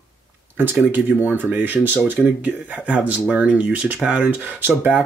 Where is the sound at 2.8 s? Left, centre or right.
Right.